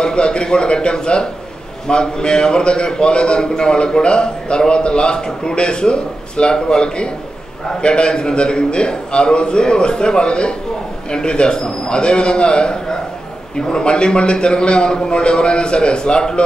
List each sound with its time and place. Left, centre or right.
0.0 s a man's voice: left